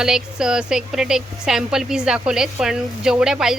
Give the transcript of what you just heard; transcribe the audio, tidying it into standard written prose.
मला एक सेपरेट एक सॅम्पल पीस दाखवलेत, पण जेवढ्या पाहिजे.